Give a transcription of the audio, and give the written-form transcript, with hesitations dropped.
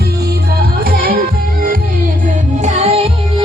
บ่เอาแสงเป็นแม่เป็นใจ